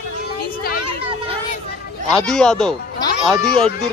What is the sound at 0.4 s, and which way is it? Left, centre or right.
Children playing, left.